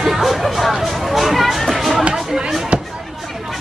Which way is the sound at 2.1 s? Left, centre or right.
Centre.